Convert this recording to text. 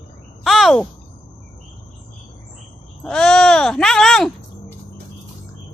เอ้า เออ นั่งลง